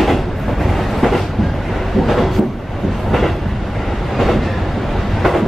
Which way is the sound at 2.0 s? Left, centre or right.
Centre.